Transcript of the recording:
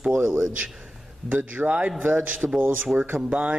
Spoilage. The dried vegetables were combined.